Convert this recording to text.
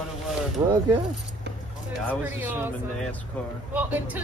Okay. I was assuming NASCAR. Well, until